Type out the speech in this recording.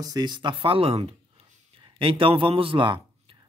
Francês está falando. Então vamos lá.